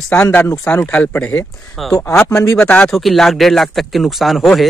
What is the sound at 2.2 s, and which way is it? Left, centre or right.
Speech, left.